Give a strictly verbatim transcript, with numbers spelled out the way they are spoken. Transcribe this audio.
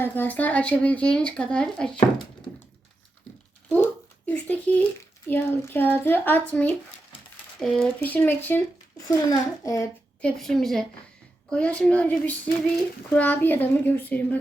Arkadaşlar, açabileceğiniz kadar açın. Bu üstteki yağlı kağıdı atmayıp e, pişirmek için fırına, e, tepsimize koyacağız. Şimdi önce bir size bir kurabiye adamı göstereyim.